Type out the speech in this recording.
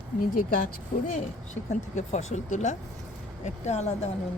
নিজে গাছ করে সেখান থেকে ফসল তোলা একটা আলাদা আনন্দ।